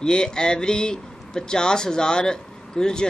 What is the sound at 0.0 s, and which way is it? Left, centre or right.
Speech, left.